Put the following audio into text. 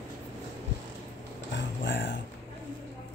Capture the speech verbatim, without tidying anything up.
Oh, wow.